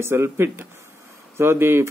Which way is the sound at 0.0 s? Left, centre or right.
Right.